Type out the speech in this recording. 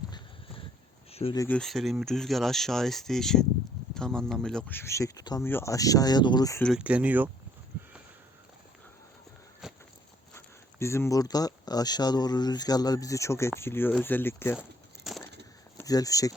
Şöyle göstereyim. Rüzgar aşağı estiği için tam anlamıyla kuş fişek tutamıyor. Aşağıya doğru sürükleniyor. Bizim burada aşağı doğru rüzgarlar bizi çok etkiliyor. Özellikle güzel fişek.